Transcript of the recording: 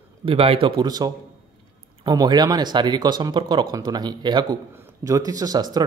ବିବାହିତ ପୁରୁଷ ଓ ମହିଳାମାନେ ଶାରୀରିକ ସମ୍ପର୍କ ରଖନ୍ତୁ ନାହିଁ। ଏହାକୁ ଜ୍ୟୋତିଷ ଶାସ୍ତ୍ରରେ।